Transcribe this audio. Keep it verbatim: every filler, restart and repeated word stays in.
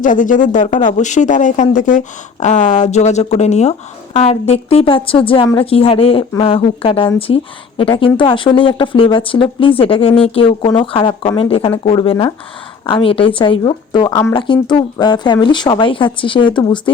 যাদের যাদের দরকার অবশ্যই তারা এখান থেকে যোগাযোগ করে নিও। আর দেখতেই পাচ্ছ যে আমরা কী হারে হুক্কা টানছি। এটা কিন্তু আসলেই একটা ফ্লেভার ছিল। প্লিজ এটাকে নিয়ে কেউ কোনো খারাপ কমেন্ট এখানে করবে না, আমি এটাই চাইবো। তো আমরা কিন্তু ফ্যামিলি সবাই খাচ্ছি, সেহেতু বুঝতেই।